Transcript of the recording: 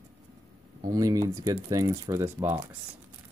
Only means good things for this box.